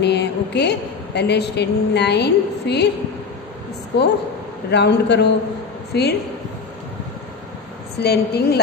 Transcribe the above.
हैं। ओके, पहले standing line, फिर इसको राउंड करो, फिर स्लेंटिंग।